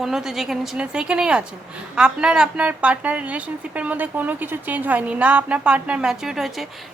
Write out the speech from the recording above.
উন্নতি যেখানে ছিলেন সেইখানেই আছেন। আপনার পার্টনারের রিলেশনশিপের মধ্যে কোনো কিছু চেঞ্জ হয়নি, না আপনার পার্টনার ম্যাচিওর হয়েছে।